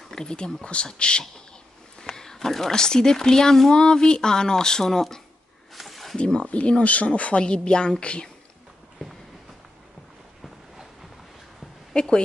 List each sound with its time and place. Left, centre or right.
0.1 s speech: centre
5.8 s snake: centre
6.1 s speech: centre
11.9 s a sound: centre